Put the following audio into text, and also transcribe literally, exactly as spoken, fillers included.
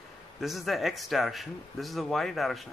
This is the x direction, this is the y direction.